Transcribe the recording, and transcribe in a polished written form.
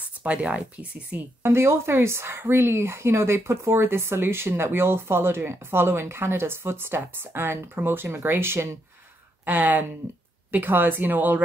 By the IPCC. And the authors really, you know, they put forward this solution that we all follow in Canada's footsteps and promote immigration, because, you know, already